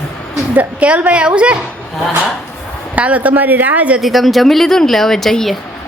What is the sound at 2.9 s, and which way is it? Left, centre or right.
Speech, right.